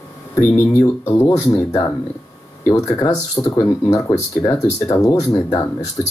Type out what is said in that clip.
Применил ложные данные. И вот как раз что такое наркотики, да, то есть это ложные данные, что